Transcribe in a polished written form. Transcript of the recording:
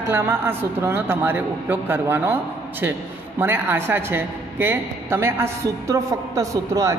દાખલામાં આ સૂત્રોનો તમારે ઉપયોગ કરવાનો છે. મને આશા છે કે તમે આ સૂત્રો, ફક્ત સૂત્રો.